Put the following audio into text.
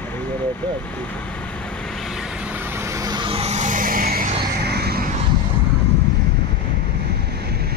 Highway road.